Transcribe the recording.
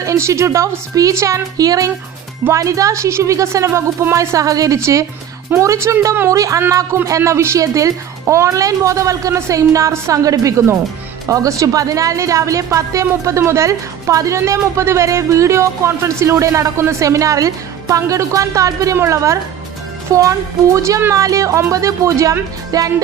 Institute of Speech and Hearing വനിതാ ശിശു വികസന വകുപ്പുമായി സഹകരിച്ച് മുറിച്ചുണ്ടും മുറി അണ്ണാക്കും എന്ന വിഷയത്തിൽ ഓൺലൈൻ ബോധവൽക്കരണ സെമിനാർ സംഘടിപ്പിക്കുന്നു. ഓഗസ്റ്റ് 14-ന് രാവിലെ 10:30 മുതൽ 11:30 വരെ വീഡിയോ കോൺഫറൻസിലൂടെ നടക്കുന്ന സെമിനാറിൽ പങ്കെടുക്കാൻ താൽപ്പര്യമുള്ളവർ ഫോൺ 04902.